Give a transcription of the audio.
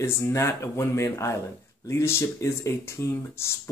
is not a one-man island. Leadership is a team sport.